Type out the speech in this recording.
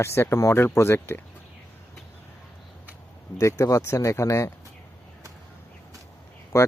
আসছি একটা মডেল প্রজেক্টে। দেখতে পাচ্ছেন এখানে কয়েক।